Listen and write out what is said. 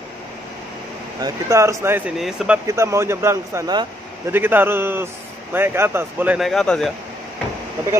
Nah, kita harus naik sini sebab kita mau nyebrang ke sana. Jadi kita harus naik ke atas, boleh naik ke atas ya. Tapi kalau